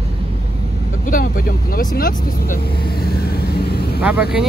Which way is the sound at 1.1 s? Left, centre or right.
Left.